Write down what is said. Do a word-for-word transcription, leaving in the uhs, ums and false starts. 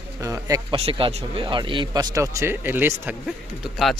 এক পাশে কাজ হবে, আর এই পাশটা হচ্ছে লেস থাকবে, কিন্তু কাজ।